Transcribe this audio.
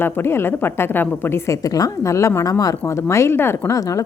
பொடி அல்லது பட்டை கிராம்பு பொடி சேர்த்துக்கலாம். நல்ல மணமாக இருக்கும். அது மைல்டாக இருக்கணும், அதனால்.